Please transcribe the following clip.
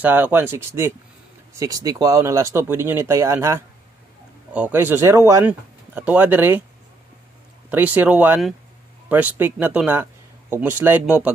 Sa kwan 6D. 6D kuwaon ang last to, pwede nyo ni tayaan ha. Okay, so 01 ato adere 301 first pick na to na ug mo slide mo pag.